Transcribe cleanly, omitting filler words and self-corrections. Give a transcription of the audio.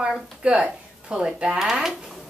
Arm. Good. Pull it back.